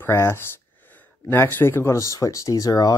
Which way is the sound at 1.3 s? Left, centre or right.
Left.